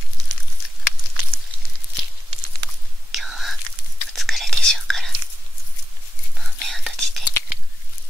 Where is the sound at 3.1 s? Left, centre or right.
Centre.